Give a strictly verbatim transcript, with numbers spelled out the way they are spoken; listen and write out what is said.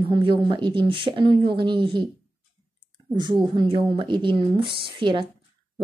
يومئذ شأن يغنيه. وجوه يومئذ مسفرة.